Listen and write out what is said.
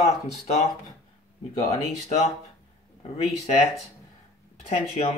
Start and stop. We've got an e-stop, a reset, potentiometer.